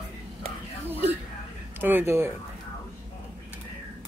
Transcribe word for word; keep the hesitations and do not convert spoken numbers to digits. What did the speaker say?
Let me do it.